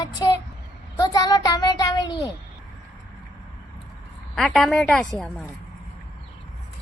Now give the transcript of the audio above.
છે. તો ચાલો ટામેટા વીણીએ. આ ટામેટા છે અમારા.